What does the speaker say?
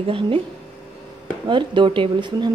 हमें। और 2 टेबलस्पून हम।